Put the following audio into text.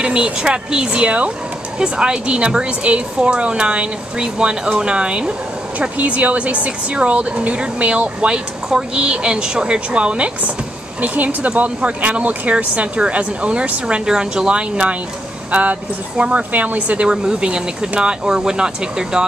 To meet Trapezio. His ID number is A4093109. Trapezio is a 6-year-old neutered male white corgi and short-haired Chihuahua mix. And he came to the Baldwin Park Animal Care Center as an owner surrender on July 9th because his former family said they were moving and they could not or would not take their dog.